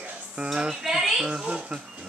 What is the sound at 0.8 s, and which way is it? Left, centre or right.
Speech, centre.